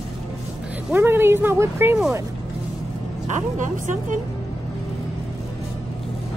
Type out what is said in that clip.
What am I going to use my whipped cream on? I don't know, something.